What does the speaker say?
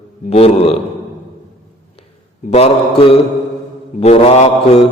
Bur. Burk, ബുറാഖ്.